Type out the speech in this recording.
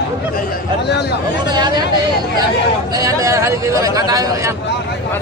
යන්න හරි ඉවරයි, කතාව ඉවරයි යන්න.